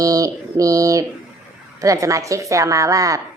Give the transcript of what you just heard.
มีเพื่อนสมาชิกแซวมาว่า